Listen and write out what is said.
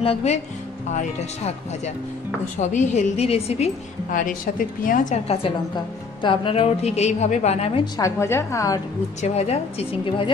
লাগবে। আর এটা শাক ভাজা, তো সবই হেলদি রেসিপি। আর এর সাথে পেঁয়াজ আর কাঁচা লঙ্কা। তো আপনারাও ঠিক এইভাবে বানাবেন শাক ভাজা আর উচ্ছে ভাজা, চিচিঙ্গে ভাজা।